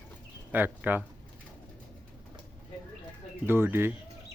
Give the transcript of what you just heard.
একটা, দুইটি।